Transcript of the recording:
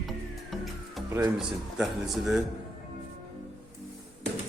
Bura evimizin dəhlizidir.